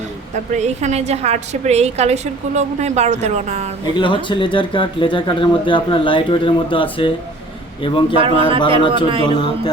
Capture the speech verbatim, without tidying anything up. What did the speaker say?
তারপরে এইখানে যে হার্ট শেপের এই কালেকশনগুলো মনে হয় বারো তেরো আনার। এগুলো হচ্ছে লেজার কাট। লেজার কাটের মধ্যে আপনার লাইট ওয়েটের মধ্যে আছে এবং কি আপনার বারো আনা, চোদ্দ আনা। এরকম।